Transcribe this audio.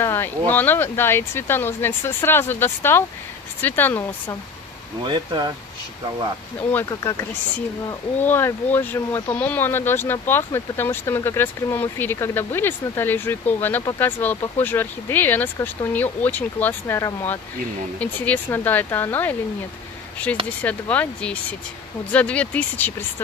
Да, но она, да, и цветонос, сразу достал с цветоносом. Ну, это шоколад. Ой, какая красивая. Ой, боже мой. По-моему, она должна пахнуть, потому что мы как раз в прямом эфире, когда были с Натальей Жуйковой, она показывала похожую орхидею, и она сказала, что у нее очень классный аромат. И номер. Интересно, да, это она или нет? 62 10. Вот за 2000, представляете?